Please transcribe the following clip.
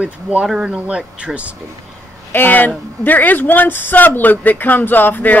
With water and electricity. And there is one subloop that comes off there.